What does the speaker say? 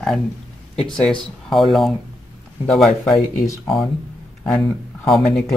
And it says how long the Wi-Fi is on and how many